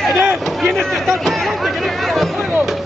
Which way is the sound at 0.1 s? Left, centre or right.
Right.